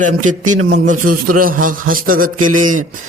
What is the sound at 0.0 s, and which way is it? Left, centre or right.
A man's voice, right.